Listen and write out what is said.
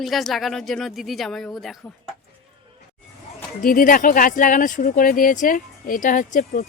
ফুল গাছ লাগানোর জন্য দিদি জামাইবাবু দেখো, দিদি দেখো গাছ লাগানো শুরু করে দিয়েছে। এটা হচ্ছে।